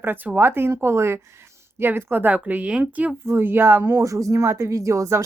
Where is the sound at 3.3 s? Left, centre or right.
Right.